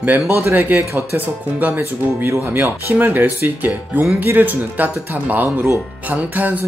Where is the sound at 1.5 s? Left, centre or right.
Right.